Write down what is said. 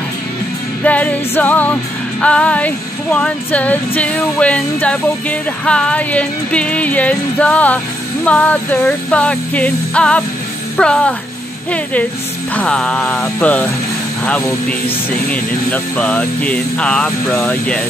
That is all I want to do, and I will get high and be in the motherfucking opera. It is Papa. I will be singing in the fucking opera, yes.